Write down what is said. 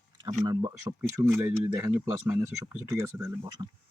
আপনার সব কিছু মিলাই যদি দেখেন যে প্লাস মাইনাসে সব কিছু ঠিক আছে, তাহলে বসান।